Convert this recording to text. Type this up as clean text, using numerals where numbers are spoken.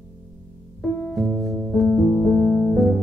(no speech)